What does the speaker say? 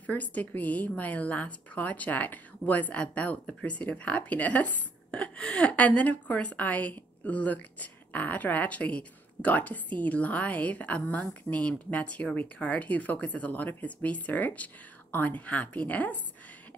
First degree, my last project was about the pursuit of happiness. And then, of course, I looked at, or I actually got to see live, a monk named Matthieu Ricard, who focuses a lot of his research on happiness.